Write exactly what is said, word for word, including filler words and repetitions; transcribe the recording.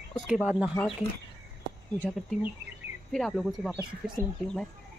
उसके बाद नहा के पूजा करती हूँ, फिर आप लोगों से वापस से फिर से मिलती हूँ मैं।